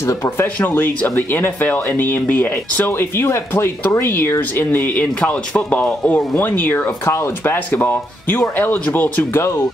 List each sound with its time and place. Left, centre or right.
0.0 s speech: left
5.2 s speech: centre
7.1 s speech: left
9.4 s speech: left